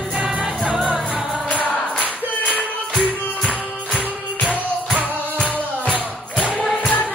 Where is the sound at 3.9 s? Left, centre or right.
Left.